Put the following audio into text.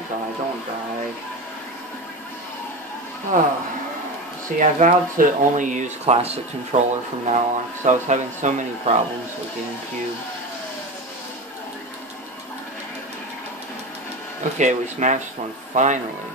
Die, don't die. Oh. See, I vowed to only use classic controller from now on because I was having so many problems with GameCube. Okay, we smashed one finally.